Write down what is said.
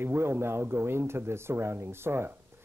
They will now go into the surrounding soil.